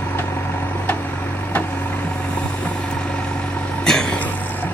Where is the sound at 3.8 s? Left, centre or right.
Centre.